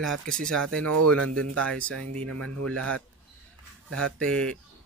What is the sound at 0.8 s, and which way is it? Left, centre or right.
Speech, right.